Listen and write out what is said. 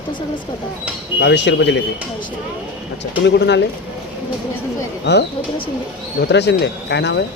तो सगळंच करतात. 2200 रुपये दिले ते. अच्छा, तुम्ही कुठून आले? हं? धोत्रा शिंदे. काय नाव आहे?